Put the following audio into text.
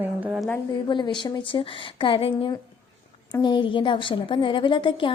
വേണ്ടത്. അല്ലാണ്ട് ഇതുപോലെ വിഷമിച്ച് കരഞ്ഞും ഇങ്ങനെ ഇരിക്കേണ്ട ആവശ്യമില്ല. അപ്പം നിലവിലത്തെ.